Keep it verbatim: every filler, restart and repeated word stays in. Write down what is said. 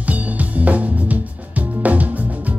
(no speech)